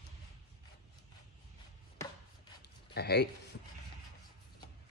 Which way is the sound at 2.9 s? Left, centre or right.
Left.